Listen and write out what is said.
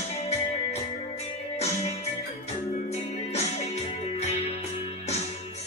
(no speech)